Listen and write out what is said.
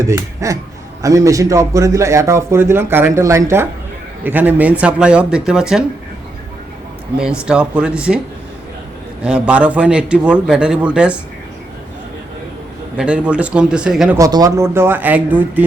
দেই। হ্যাঁ, আমি মেশিনটা অফ করে দিলাম, এটা অফ করে দিলাম। কারেন্টের লাইনটা এখানে main supply of দেখতে পাচ্ছেন, মেইনসটা অফ করে দিছি। 12.80 volt battery voltage, battery voltage কমতেছে। এখানে কতবার লোড দেওয়া? 1 2 3।